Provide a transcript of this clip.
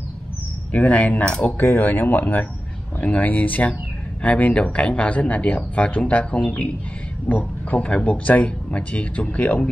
Như thế này là ok rồi nhé mọi người. Mọi người nhìn xem, hai bên đầu cánh vào rất là đẹp và chúng ta không bị buộc, không phải buộc dây mà chỉ dùng cái ống.